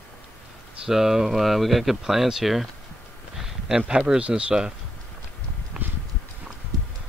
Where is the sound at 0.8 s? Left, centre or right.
Centre.